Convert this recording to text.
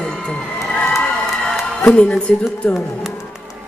Quindi innanzitutto.